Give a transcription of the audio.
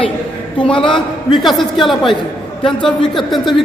तुम्हाला विकासच केला पाहिजे. त्यांचा विकास.